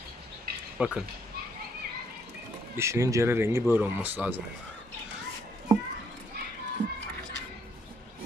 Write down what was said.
Bakın. Dişinin cere rengi böyle olması lazım.